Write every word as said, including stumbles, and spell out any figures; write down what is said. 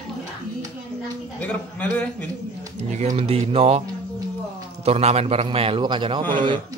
Ini kerep melu ya, Win. Iki mendino turnamen bareng melu kancane apa lho?